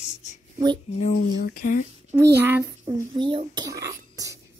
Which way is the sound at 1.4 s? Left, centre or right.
Left.